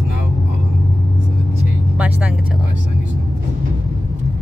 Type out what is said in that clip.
Sınav alanı. Başlangıç alanı. Başlangıç noktası.